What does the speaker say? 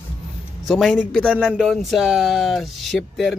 So mahinigpitan lang doon sa shifter.